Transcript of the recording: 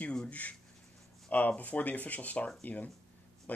Huge before the official start, even.